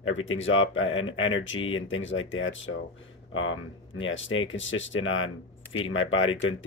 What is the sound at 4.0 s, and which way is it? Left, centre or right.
Speech, left.